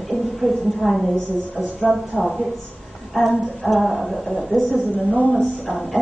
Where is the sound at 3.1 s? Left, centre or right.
Centre.